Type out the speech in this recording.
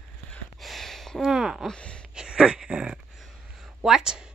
Oh. What?